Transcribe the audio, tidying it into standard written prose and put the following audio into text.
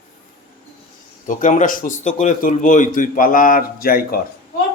তোকে আমরা সুস্থ করে তুলবই, তুই পালার যাই কর।